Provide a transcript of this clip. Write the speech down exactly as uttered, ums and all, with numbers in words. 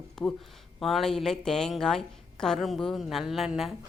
உப்பு, வாழை இலை, தேங்காய், கரும்பு, நல்லெண்ணெய்.